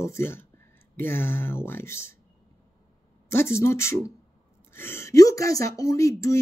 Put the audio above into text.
Off their wives. That is not true. You guys are only doing